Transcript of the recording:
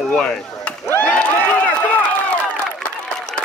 Way.